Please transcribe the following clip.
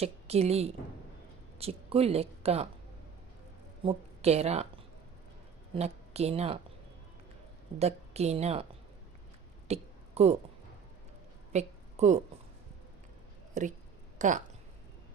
చెక్కిలి, చిక్కులెక్క, ముక్కెర, నక్కిన, దక్కిన, టిక్కు, పెక్కు, రిక్క.